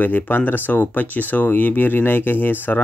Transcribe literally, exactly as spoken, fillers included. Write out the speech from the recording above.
है पंद्रह सौ पच्चीस सौ। ये भी रिनाई का है। सरा।